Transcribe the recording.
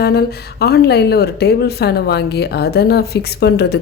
Channel. ஆன்லைனில் ஒரு table ஃபேனை வாங்கி அதை நான் ஃபிக்ஸ் பண்ணுறதுக்கு.